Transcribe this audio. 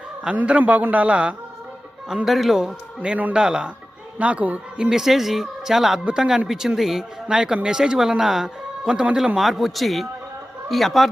అందరం బాగుండాలా, అందరిలో నేను ఉండాలా. నాకు ఈ మెసేజ్ చాలా అద్భుతంగా అనిపించింది. నా యొక్క మెసేజ్ వలన కొంతమందిలో మార్పు వచ్చి ఈ అపార్థ.